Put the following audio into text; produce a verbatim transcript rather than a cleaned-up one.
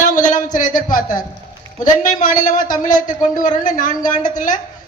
முதலமைச்சர் எதிர்பார்த்தார். முதன்மை மாநிலமா தமிழகத்தை கொண்டு வரணும்னு நான்கு ஆண்டத்துல.